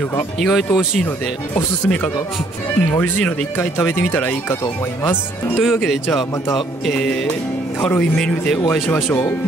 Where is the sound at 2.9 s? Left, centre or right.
Left.